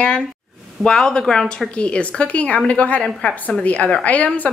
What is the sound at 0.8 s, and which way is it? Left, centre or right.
A woman's voice, centre.